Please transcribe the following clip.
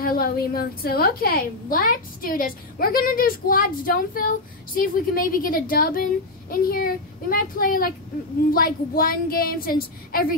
Hello emote. So okay, let's do this. We're gonna do squads Domeville. See if we can maybe get a dub in here. We might play like one game since every